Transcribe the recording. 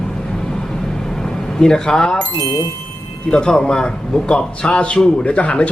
นี่นะครับหมู ที่เราทอดออกมาหมูกรอบชาชูเดี๋ยวจะหั่นให้